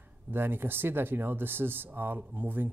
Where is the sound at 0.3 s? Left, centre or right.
Right.